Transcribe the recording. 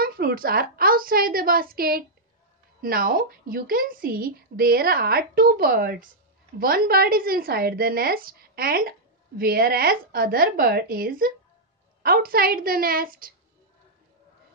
Fruits are outside the basket. Now you can see there are two birds. One bird is inside the nest and whereas other bird is outside the nest.